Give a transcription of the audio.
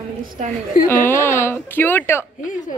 ಇಷ್ಟ. ಕ್ಯೂಟ್.